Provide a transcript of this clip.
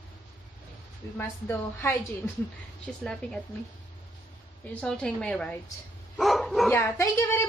We must do hygiene. She's laughing at me. Insulting my right. Yeah, thank you very